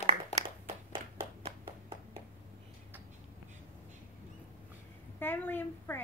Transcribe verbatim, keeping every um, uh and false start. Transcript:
Family and friends.